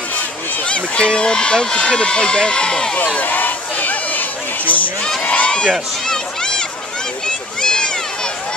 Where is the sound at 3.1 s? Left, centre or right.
Left.